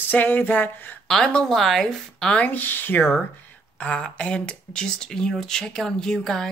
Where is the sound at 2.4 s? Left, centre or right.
Left.